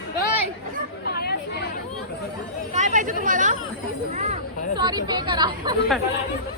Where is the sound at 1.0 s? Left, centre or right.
Left.